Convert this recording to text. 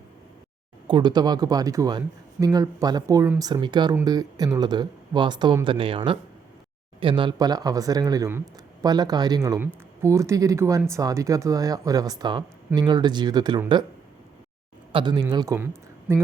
കൊടുത്ത വാക്ക് പാലിക്കുവാൻ നിങ്ങൾ പലപ്പോഴും ശ്രമിക്കാറുണ്ട് എന്നുള്ളത് വാസ്തവം തന്നെയാണ്. എന്നാൽ പല അവസരങ്ങളിലും പല കാര്യങ്ങളും പൂർത്തീകരിക്കുവാൻ സാധിക്കാത്തതായ ഒരവസ്ഥ നിങ്ങളുടെ ജീവിതത്തിലുണ്ട്. അത് നിങ്ങൾക്കും.